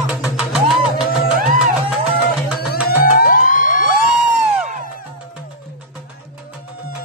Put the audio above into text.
(no speech)